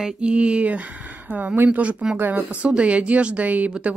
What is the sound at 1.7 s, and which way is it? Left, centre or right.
Speech, right.